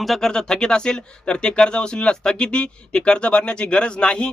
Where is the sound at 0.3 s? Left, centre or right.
Centre.